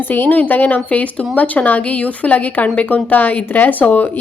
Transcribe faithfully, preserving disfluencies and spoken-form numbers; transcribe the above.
ಏನು ಇದ್ದಂಗೆ ನಮ್ಮ ಫೇಸ್ ತುಂಬ ಚೆನ್ನಾಗಿ ಯೂಸ್ಫುಲ್ ಆಗಿ ಕಾಣಬೇಕು ಅಂತ ಇದ್ದರೆ, ಸೊ.